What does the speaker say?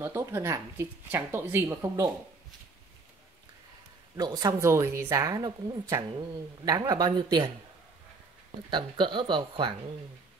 Nó tốt hơn hẳn thì chẳng tội gì mà không độ. Độ xong rồi thì giá nó cũng chẳng đáng là bao nhiêu tiền, tầm cỡ vào khoảng.